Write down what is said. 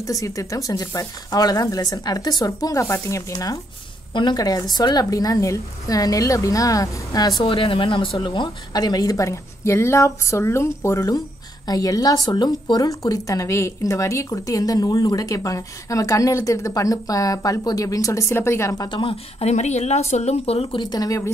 சீர்திருத்தம் செஞ்சிருப்பார். அவ்வளோதான் இந்த லெசன். அடுத்து சொற்பூங்கா பார்த்தீங்க அப்படின்னா ஒன்றும் கிடையாது. சொல் அப்படின்னா நெல், நெல் அப்படின்னா சோறு, அந்த மாதிரி நம்ம சொல்லுவோம். அதே மாதிரி இது பாருங்க, எல்லா சொல்லும் பொருளும் எல்லா சொல்லும் பொருள் குறித்தனவே. இந்த வரியை கொடுத்து எந்த நூல்னு கூட கேட்பாங்க. நம்ம கண் எழுத்து எடுத்து பண்ணு பல்போதி அப்படின்னு சொல்லிட்டு சிலப்பதிகாரம் பார்த்தோமா, அதே மாதிரி எல்லா சொல்லும் பொருள் குறித்தனவே அப்படின்னு.